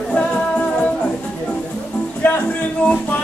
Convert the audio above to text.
Γιαστρινού.